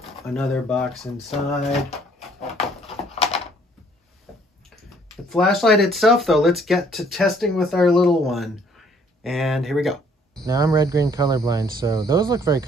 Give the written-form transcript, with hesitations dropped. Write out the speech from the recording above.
Another box inside. The flashlight itself, though, let's get to testing with our little one. And here we go. Now I'm red-green colorblind, so those look very